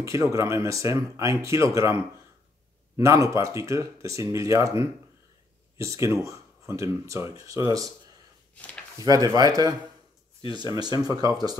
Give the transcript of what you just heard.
Kilogramm MSM, 1 Kilogramm Nanopartikel, das sind Milliarden, ist genug von dem Zeug. So dass ich werde weiter dieses MSM verkaufen, das